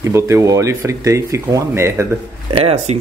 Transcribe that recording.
E botei o óleo e fritei e ficou uma merda. É assim.